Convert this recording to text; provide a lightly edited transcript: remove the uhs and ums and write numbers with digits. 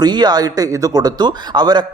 Free ആയിട്ട് ഇത് കൊടുത്തു. അവരെ.